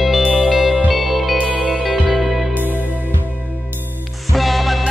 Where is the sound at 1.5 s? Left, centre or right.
Left.